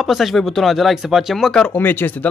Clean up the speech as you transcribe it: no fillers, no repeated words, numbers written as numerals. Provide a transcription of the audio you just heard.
Apăsați și voi butonul de like să facem măcar 1500 de.